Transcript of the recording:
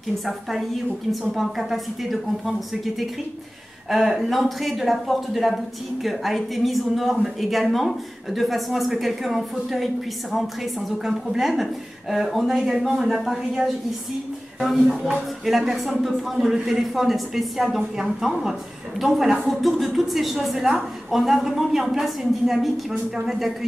Qui ne savent pas lire ou qui ne sont pas en capacité de comprendre ce qui est écrit. L'entrée de la porte de la boutique a été mise aux normes également, de façon à ce que quelqu'un en fauteuil puisse rentrer sans aucun problème. On a également un appareillage ici, un micro, et la personne peut prendre le téléphone spécial donc, et entendre. Donc voilà, autour de toutes ces choses-là, on a vraiment mis en place une dynamique qui va nous permettre d'accueillir.